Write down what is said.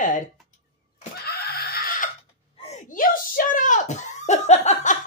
You shut up!